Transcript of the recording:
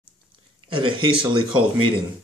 At a hastily called meeting,